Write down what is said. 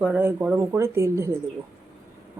কড়াই গরম করে তেল ঢেলে দেবো।